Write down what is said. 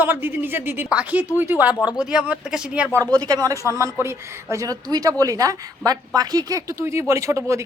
আমার দিদি, নিজের দিদি পাখি তুই তুই, আর বড় বৌদি আমার থেকে সিনিয়র, বড় বৌদিকে আমি অনেক সম্মান করি, ওই জন্য তুইটা বলি না, বাট পাখিকে একটু তুই তুই বলি, ছোটো বৌদি।